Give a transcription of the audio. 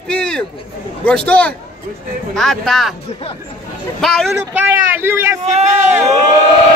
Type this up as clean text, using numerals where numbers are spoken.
Perigo. Gostou? Ah, tá. Barulho para Lil e FB.